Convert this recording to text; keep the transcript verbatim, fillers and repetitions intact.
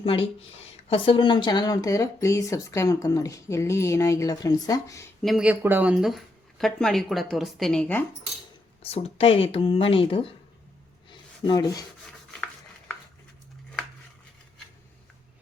ಮಾಡಿ. ಹೊಸಬ್ರು ನಮ್ಮ ಚಾನಲ್ ನೋಡ್ತಾಯಿದ್ರೆ ಪ್ಲೀಸ್ ಸಬ್ಸ್ಕ್ರೈಬ್ ಮಾಡ್ಕೊಂಡು ನೋಡಿ. ಎಲ್ಲಿ ಏನೂ ಆಗಿಲ್ಲ ಫ್ರೆಂಡ್ಸ. ನಿಮಗೆ ಕೂಡ ಒಂದು ಕಟ್ ಮಾಡಿ ಕೂಡ ತೋರಿಸ್ತೇನೆ. ಈಗ ಸುಡ್ತಾ ಇದೆ ತುಂಬಾ ಇದು ನೋಡಿ.